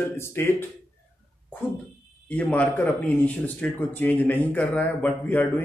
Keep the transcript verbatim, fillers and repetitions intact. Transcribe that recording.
State खुद ये marker अपनी इनिशियल स्टेट को चेंज नहीं कर रहा है। What we are doing.